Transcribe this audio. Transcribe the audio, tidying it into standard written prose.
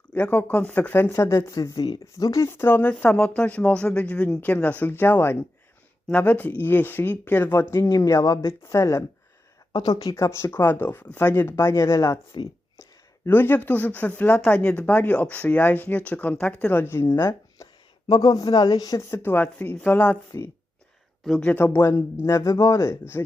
Jako konsekwencja decyzji. Z drugiej strony samotność może być wynikiem naszych działań, nawet jeśli pierwotnie nie miała być celem. Oto kilka przykładów. Zaniedbanie relacji. Ludzie, którzy przez lata nie dbali o przyjaźnie czy kontakty rodzinne, mogą znaleźć się w sytuacji izolacji. Drugie to błędne wybory.